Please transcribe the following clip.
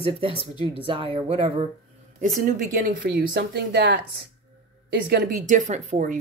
If that's what you desire, whatever. It's a new beginning for you. Something that is going to be different for you.